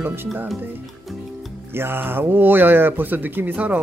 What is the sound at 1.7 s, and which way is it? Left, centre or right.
Speech, right.